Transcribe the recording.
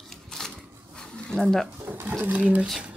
Надо отодвинуть.